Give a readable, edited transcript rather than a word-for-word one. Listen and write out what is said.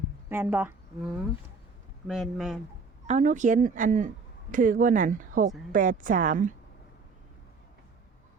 แม่นบ่ แม่นแม่น เอาหนูเขียนอันถือว่านั่น683